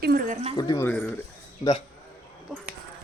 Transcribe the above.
குட்டி முருகர். குட்டி முருகர் இவர். இந்தா.